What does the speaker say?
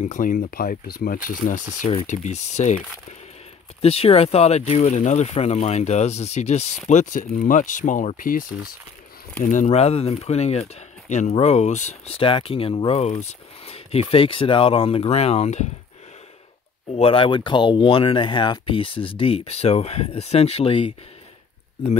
And clean the pipe as much as necessary to be safe. But this year I thought I'd do what another friend of mine does, is he just splits it in much smaller pieces, and then rather than putting it in rows, stacking in rows, he fakes it out on the ground, what I would call 1.5 pieces deep. So essentially the